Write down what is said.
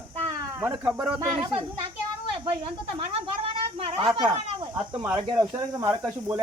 મને ખબર હોત તો નહીં. મારે બધું ના કહેવાનું હોય, ભાઈઓને તો તમારે સંભાળવાના હોય, મારે સંભાળવાના હોય. આખા આજ તો મારા ઘેર અવસર છે તો મારે કશું બોલે.